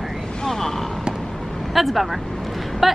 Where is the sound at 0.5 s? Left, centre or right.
Centre.